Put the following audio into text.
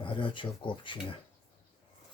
Гарячого копчення.